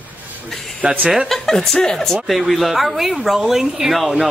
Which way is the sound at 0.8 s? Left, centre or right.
Right.